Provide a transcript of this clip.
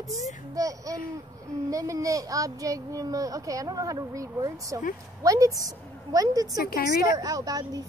The inanimate object. Okay, I don't know how to read words. So when did something start out badly?